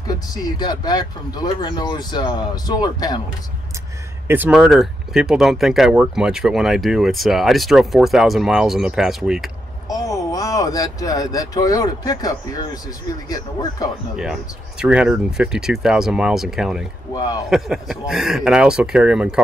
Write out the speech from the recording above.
Good to see you got back from delivering those solar panels. It's murder. People don't think I work much, but when I do, it's I just drove 4,000 miles in the past week. Oh, wow. That Toyota pickup of yours is really getting a workout, in other words. 352,000 miles and counting. Wow. That's a long way. And I also carry them in cars.